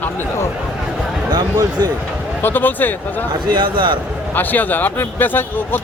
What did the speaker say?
সামনে যান। দাম বলছে। কত বলছে চাচা? 80,000। 80,000। আপনি বেচা কত?